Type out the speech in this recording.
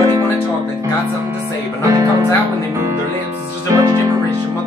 Wanna talk, they've got something to say, but nothing comes out when they move their lips. It's just a bunch of gibberish.